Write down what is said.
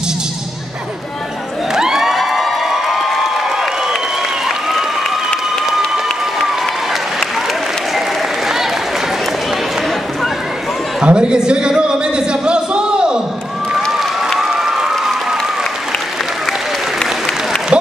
A ver que se oiga nuevamente ese aplauso.